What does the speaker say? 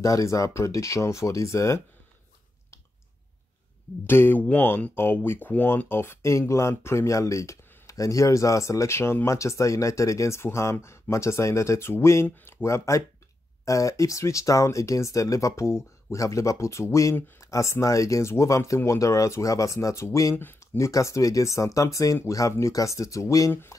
That is our prediction for this day one or week one of England Premier League. And here is our selection: Manchester United against Fulham, Manchester United to win. We have Ipswich Town against Liverpool. We have Liverpool to win. Arsenal against Wolverhampton Wanderers. We have Arsenal to win. Newcastle against Southampton. We have Newcastle to win.